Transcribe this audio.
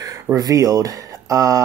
Revealed.